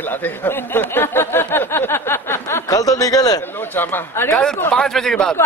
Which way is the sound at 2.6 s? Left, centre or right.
Left.